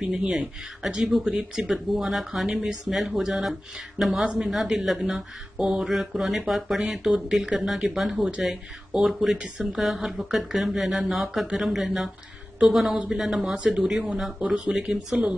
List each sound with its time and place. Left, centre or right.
0.0 s speech: centre
4.2 s speech: centre
4.5 s a woman's voice: centre